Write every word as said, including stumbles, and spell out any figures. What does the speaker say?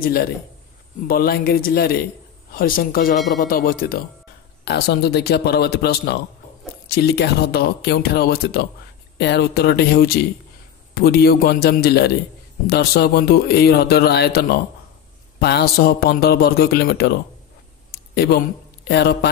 ଜିଲ୍ଲାରେ। ବଲାଙ୍ଗୀର ଜିଲ୍ଲାରେ ହରିଶଙ୍କର ଜଳପ୍ରପାତ ଅବସ୍ଥିତ। ଆସନ୍ତୁ ଦେଖିବା ପରବର୍ତ୍ତୀ ପ୍ରଶ୍ନ, ଚିଲିକା ହ୍ରଦ କେଉଁଠାରେ ଅବସ୍ଥିତ? ଏହାର ଉତ୍ତରଟି ହେଉଛି ପୁରୀ ଓ ଗଞ୍ଜାମ ଜିଲ୍ଲାରେ। ଦର୍ଶକ ବନ୍ଧୁ, ଏହି ହ୍ରଦର ଆୟତନ ପାଞ୍ଚଶହ ପନ୍ଦର ବର୍ଗ କିଲୋମିଟର ଏବଂ ଏହାର।